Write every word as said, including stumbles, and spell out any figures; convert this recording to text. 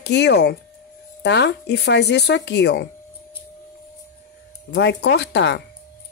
Aqui, ó, tá? E faz isso aqui, ó. Vai cortar.